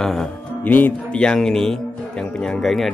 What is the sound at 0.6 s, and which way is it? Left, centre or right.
Speech, left.